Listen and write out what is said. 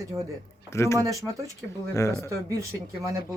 Годин. Ну, у мене шматочки були просто більшенькі, у мене було.